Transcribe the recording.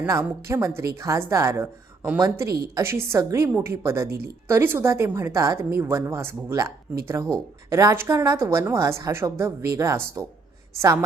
मुख्यमंत्री, खासदार, मंत्री अशी सगळी मोठी पदं दिली, तरी सुद्धा ते म्हणतात मी वनवास भोगला. मित्र हो, राजकारणात वनवास हा शब्द वेगळा असतो.